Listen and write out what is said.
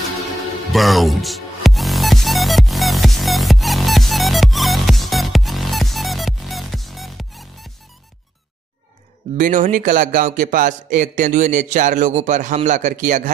Bounce. बिनोहनी कला गांव के पास एक तेंदुए ने 4 लोगों पर हमला कर किया घायल।